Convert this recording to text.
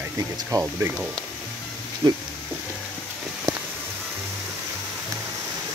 I think it's called the Big Hole Loop.